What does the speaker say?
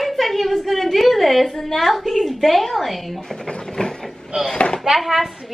Said he was going to do this, and now he's bailing. That has to be.